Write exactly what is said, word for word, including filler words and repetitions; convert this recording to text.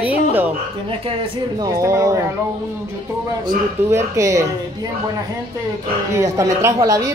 Lindo. Tienes que decir, No. este me lo regaló un youtuber. Un youtuber que... Eh, bien buena gente. Que y hasta me trajo a la vida.